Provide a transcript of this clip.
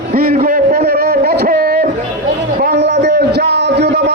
দীর্ঘ 15 বছর বাংলাদেশ জাতীয়তাবাদী।